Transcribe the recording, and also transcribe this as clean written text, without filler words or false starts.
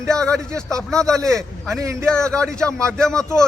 India आघाडीची स्थापना झाली आणि इंडिया आघाडीच्या माध्यमातून.